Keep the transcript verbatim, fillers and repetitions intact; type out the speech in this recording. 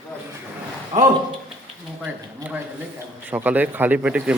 সকালে খালি পেটে।